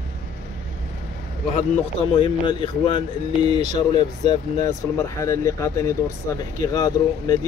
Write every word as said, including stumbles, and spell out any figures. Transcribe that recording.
واحد النقطة مهمة الإخوان اللي شاروا لها بزاف الناس في المرحلة اللي قاطني دور الصفيح كيغادروا مدينة.